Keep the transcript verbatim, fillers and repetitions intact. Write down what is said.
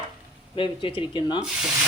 വേവിച്ച് വെച്ചിരിക്കുന്ന.